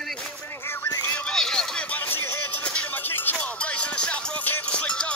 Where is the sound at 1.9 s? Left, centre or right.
Left.